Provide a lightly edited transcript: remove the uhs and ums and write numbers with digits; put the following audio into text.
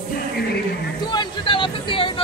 $200 for beer.